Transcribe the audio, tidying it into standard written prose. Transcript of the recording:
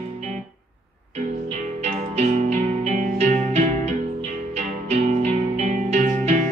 (no speech)